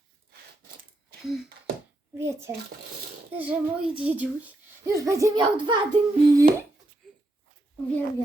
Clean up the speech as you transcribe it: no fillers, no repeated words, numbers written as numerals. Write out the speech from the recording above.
Wiecie, że mój dzidziuś już będzie miał 2 dni. Uwielbiam.